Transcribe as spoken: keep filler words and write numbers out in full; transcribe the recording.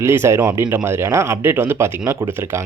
Release ஆயிரும் அப்படின்ற மாதிரியான அப்டேட் வந்து பார்த்தீங்கன்னா கொடுத்துருக்காங்க.